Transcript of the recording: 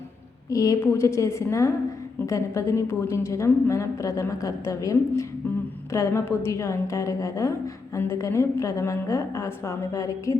ఏ పూజ చేసినా గణపతిని పూజించడం మన ప్రథమ కర్తవ్యం. ప్రథమ పూజ్యుడు అంటారు కదా, అందుకనే ప్రథమంగా ఆ స్వామివారికి.